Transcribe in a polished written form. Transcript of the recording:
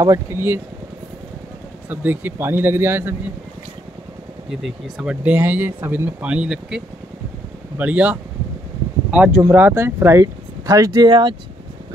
सजावट के लिए सब देखिए पानी लग रहा है सब। ये देखिए सब अड्डे हैं, ये सब इनमें पानी लग के बढ़िया। आज जुमरात है, फ्राइडे थर्सडे है आज।